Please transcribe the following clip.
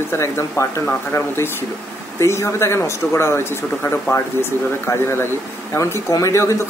তার একদম পার্টটা না থাকার মতোই ছিল। তো এইভাবে তাকে নষ্ট করা হয়েছে ছোটোখাটো পার্ট দিয়ে, সেইভাবে কাজে না লাগিয়ে। এমনকি কমেডিও কিন্তু।